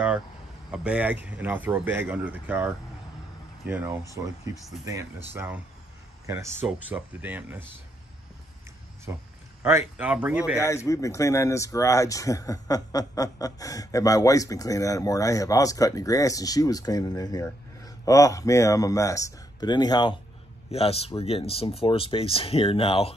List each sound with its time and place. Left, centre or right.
0.7 s a man's voice: centre
5.3 s speech: centre
9.1 s a man's voice: centre
10.6 s speech: centre